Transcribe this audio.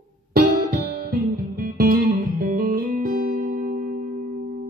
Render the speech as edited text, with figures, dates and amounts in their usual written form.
(no speech)